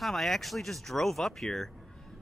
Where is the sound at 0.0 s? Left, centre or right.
Centre.